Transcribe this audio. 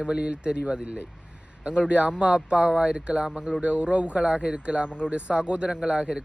வெளியில் தெரிவதில்லை. எங்களுடைய அம்மா அப்பாவாக இருக்கலாம், எங்களுடைய உறவுகளாக இருக்கலாம், எங்களுடைய சகோதரங்களாக இருக்கலாம்.